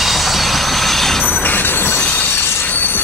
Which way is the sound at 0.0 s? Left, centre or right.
Centre.